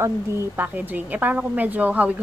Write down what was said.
On the packaging. Eh, paano kung medyo hawig?